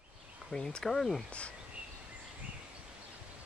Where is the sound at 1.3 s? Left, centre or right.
Left.